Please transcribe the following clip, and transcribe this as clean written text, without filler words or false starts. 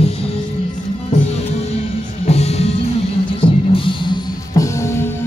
しまして、相撲総合大儀式理事の行事を終了いたします。